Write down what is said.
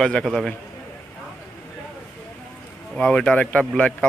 Price রাখা যাবে। Wow, এটা আরেকটা ব্ল্যাক।